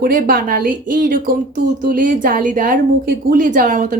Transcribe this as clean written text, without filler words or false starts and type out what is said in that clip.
করে বানালে এইরকম তুলতুলে জালিদার মুখে গুলে যাওয়ার মতন।